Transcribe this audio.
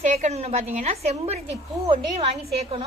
சேர்க்கணும்னு பார்த்தீங்கன்னா செம்பருத்தி பூ ஒண்டியும் வாங்கி சேர்க்கணும்.